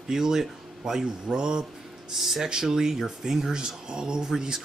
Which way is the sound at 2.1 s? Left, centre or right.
Centre.